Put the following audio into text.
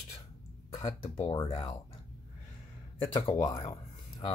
Cut the board out. It took a while.